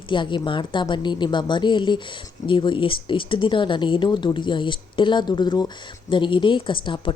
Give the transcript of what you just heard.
ರೀತಿಯಾಗಿ ಮಾಡ್ತಾ ಬನ್ನಿ. ನಿಮ್ಮ ಮನೆಯಲ್ಲಿ ನೀವು ಇಷ್ಟು ದಿನ ನಾನು ಏನೋ ಎಷ್ಟೆಲ್ಲ ದುಡಿದ್ರು, ನನಗೇನೇ ಕಷ್ಟಪಟ್ಟು.